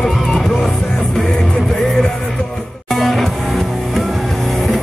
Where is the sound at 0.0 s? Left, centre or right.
Centre.